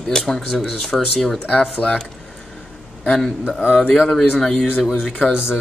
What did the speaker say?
This one because it was his first year with Aflac. And the other reason I used it was because the